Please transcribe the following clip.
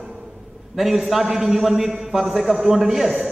Then you will start eating human meat for the sake of 200 years.